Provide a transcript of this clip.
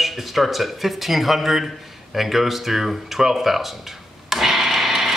It starts at 1500 and goes through 12,000.